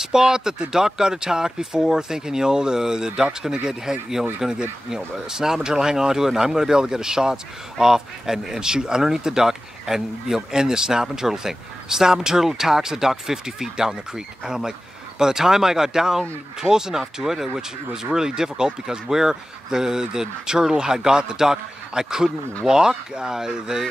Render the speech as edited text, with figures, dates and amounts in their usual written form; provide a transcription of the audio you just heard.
Spot that the duck got attacked before, thinking, you know, the duck's going to get, you know, is going to get, you know, a snapping turtle hang on to it, and I'm going to be able to get a shots off and shoot underneath the duck and, you know, end this snapping turtle thing. Snapping turtle attacks a duck 50 feet down the creek. And I'm like, by the time I got down close enough to it, which was really difficult because where the turtle had got the duck, I couldn't walk.